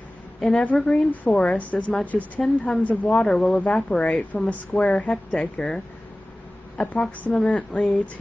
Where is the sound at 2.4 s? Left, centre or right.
Centre.